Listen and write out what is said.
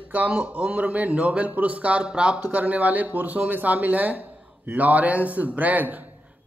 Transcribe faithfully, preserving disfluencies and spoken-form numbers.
कम उम्र में नोबेल पुरस्कार प्राप्त करने वाले पुरुषों में शामिल हैं लॉरेंस ब्रैग।